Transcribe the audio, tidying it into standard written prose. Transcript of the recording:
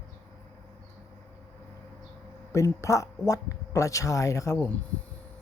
เป็นพระวัดกระชายนะครับผม